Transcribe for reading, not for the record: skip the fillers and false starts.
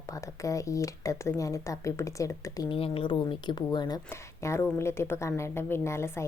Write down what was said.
അപ്പോൾ അതൊക്കെ ഈ ഇരുട്ടത്ത് ഞാൻ തപ്പി പിടിച്ചെടുത്തിട്ട് ഇനി ഞങ്ങൾ റൂമിലേക്ക് പോവുകയാണ്. ഞാൻ റൂമിലെത്തിയപ്പോൾ കണ്ണേട്ടൻ പിന്നാലെ.